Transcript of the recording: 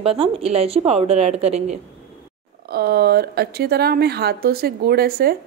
बाद हम इलायची पाउडर ऐड करेंगे और अच्छी तरह हमें हाथों से गुड़ ऐसे।